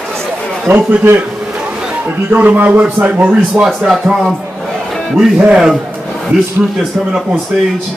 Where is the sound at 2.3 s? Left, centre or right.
Right.